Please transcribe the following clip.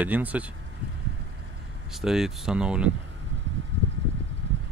11 стоит, установлен.